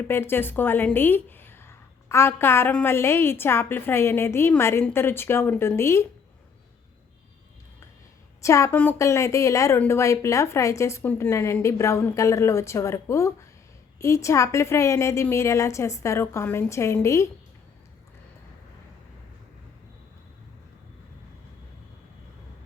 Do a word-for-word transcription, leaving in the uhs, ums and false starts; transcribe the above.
Prepare చేసుకోవాలండి. ఆ కారం వల్లే ఈ చేపల ఫ్రై అనేది మరింత రుచిగా ఉంటుంది. చేప ముక్కలను అయితే ఇలా రెండు వైపులా ఫ్రై చేసుకుంటున్నానండి, బ్రౌన్ కలర్లో వచ్చే వరకు. ఈ చేపల ఫ్రై అనేది మీరు ఎలా చేస్తారో కామెంట్ చేయండి.